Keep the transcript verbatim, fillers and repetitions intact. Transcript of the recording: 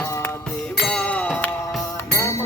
Deva.